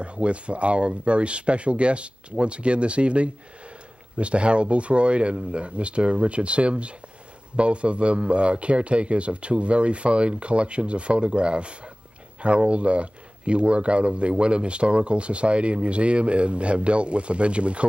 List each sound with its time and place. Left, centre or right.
0.0 s speech: right